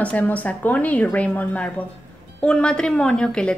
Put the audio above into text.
Conocemos a Connie y Raymond Marble, un matrimonio que le